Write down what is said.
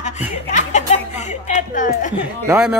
No, es mejor.